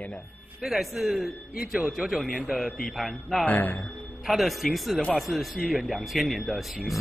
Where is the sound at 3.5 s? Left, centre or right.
Left.